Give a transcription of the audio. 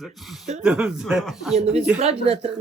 Ні, ну він справді.